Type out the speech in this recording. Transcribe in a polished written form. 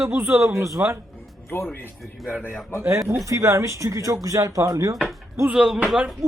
Buzdolabımız var. Zor bir iştir fiberden yapmak. Evet, bu fibermiş çünkü çok güzel parlıyor. Buzdolabımız var. Bu